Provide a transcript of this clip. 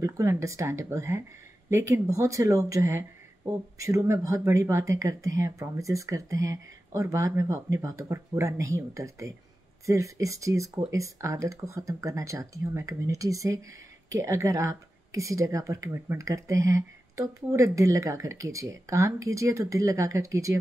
बिल्कुल अंडरस्टैंडेबल है, लेकिन बहुत से लोग जो है वो शुरू में बहुत बड़ी बातें करते हैं, प्रॉमिसेस करते हैं और बाद में वो अपनी बातों पर पूरा नहीं उतरते। सिर्फ इस चीज़ को, इस आदत को ख़त्म करना चाहती हूँ मैं कम्युनिटी से कि अगर आप किसी जगह पर कमिटमेंट करते हैं तो पूरे दिल लगा कर कीजिए, काम कीजिए तो दिल लगा कर कीजिए।